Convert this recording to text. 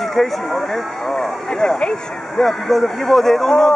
Education, okay? Education. Yeah, because the people, they don't know.